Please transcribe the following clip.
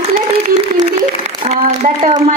Translate it in Hindi that my.